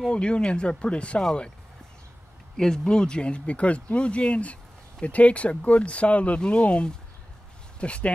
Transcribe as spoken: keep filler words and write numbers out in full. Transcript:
Old unions are pretty solid, is blue jeans, because blue jeans, it takes a good solid loom to stand.